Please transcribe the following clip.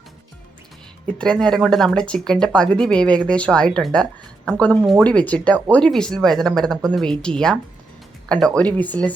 ഇത്രയും നേരം കൊണ്ട് നമ്മുടെ ചിക്കന്റെ പകുതി വേവ് ഏകദേശം ആയിട്ടുണ്ട്. നമുക്കൊന്ന് മൂടി വെച്ചിട്ട് ഒരു വിസിൽ വരുന്നിടം വരെ നമുക്കൊന്ന് വെയിറ്റ് ചെയ്യാം. കണ്ടോ, ഒരു വിസിലിന്.